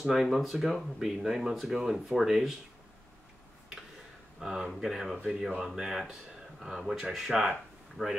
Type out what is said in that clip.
9 months ago. It'll be 9 months ago in 4 days. I'm going to have a video on that, which I shot right.